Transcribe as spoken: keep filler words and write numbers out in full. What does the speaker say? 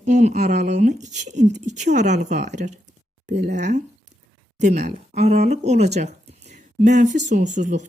on aralığını iki, iki aralığa ayırır. Belə. Deməli, aralıq olacaq. Mənfi sonsuzluq.